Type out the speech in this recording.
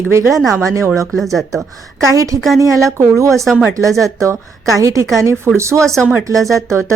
वेगवेगळ्या नावाने ओळखलं जातं. काही ठिकाणी याला कोळू असं म्हटलं जातं, काही ठिकाणी फुडसू असं म्हटलं जातं. तर.